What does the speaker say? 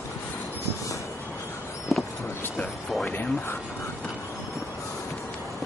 Just avoid him.